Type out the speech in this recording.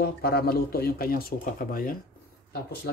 Para maluto yung kanyang suka, kabayan. Tapos